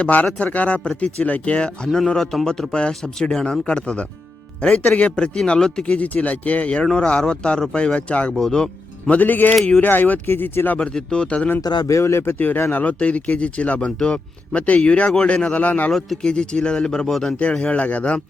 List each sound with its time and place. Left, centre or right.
0.0 s speech: left
2.0 s speech: centre
5.8 s speech: left
8.4 s speech: centre
9.0 s speech: left
10.2 s speech: left
10.8 s speech: left
11.9 s speech: left
12.2 s speech: left
12.7 s speech: left
15.9 s speech: centre; by 18.2 s left